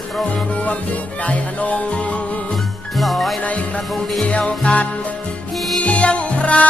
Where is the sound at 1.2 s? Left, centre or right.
Left.